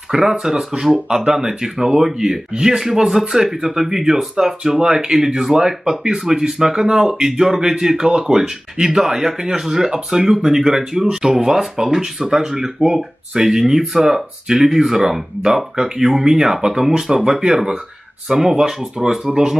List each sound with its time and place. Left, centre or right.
0.1 s speech: centre
0.9 s speech: centre